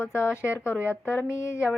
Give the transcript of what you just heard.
Share करूयात. तर मी ज्यावेळी